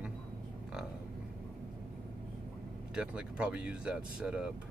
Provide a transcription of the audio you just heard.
Definitely could probably use that setup.